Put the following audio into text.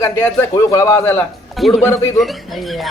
आणि द्यायचा खोळू खोळा वाजायला. उठ बरं तू इथून. नाही.